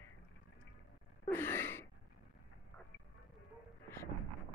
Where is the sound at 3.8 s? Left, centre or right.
Centre.